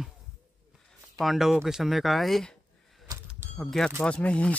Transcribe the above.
पांडवों के समय का है ये, अज्ञातवास में यहीं।